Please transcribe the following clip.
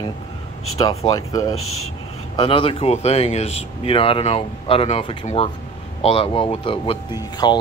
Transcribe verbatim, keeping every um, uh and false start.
Stuff like this. Another cool thing is, you know, I don't know, I don't know if it can work all that well with the with the collar.